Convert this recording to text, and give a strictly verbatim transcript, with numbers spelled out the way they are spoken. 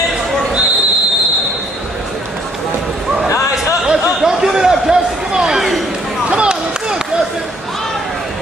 Nice. Up, up. Justin, don't give it up, Justin. Come on. Come on, let's move, Justin.